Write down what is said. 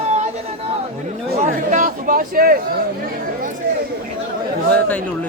ഗുഹയൊക്കെ അതിന്റെ ഉള്ളിൽ.